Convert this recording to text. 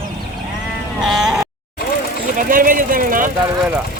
ఇది 14,000 చెప్తానన్నా. 14,000.